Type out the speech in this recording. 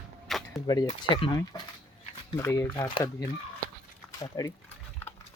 বাড়ি যাচ্ছি এখন আমি, বাড়ি গিয়ে গা হাতটা ধুয়ে নিই তাড়াতাড়ি।